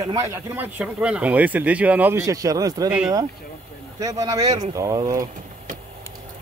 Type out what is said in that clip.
Aquí nomás chicharrón truena. Como dice el dicho, ¿verdad? No, mis chicharrones truenan, ¿verdad? Ustedes van a ver. Es todo.